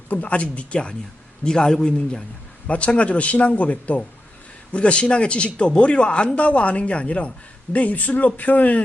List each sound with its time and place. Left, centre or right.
0.1 s a man's voice: left
2.6 s speech: left